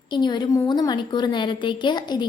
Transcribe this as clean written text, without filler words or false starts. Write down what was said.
ഇനി ഒരു 3 മണിക്കൂർ നേരത്തേക്ക് ഇത്